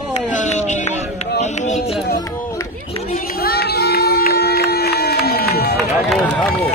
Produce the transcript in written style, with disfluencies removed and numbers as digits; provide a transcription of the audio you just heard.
Bravo, bravo.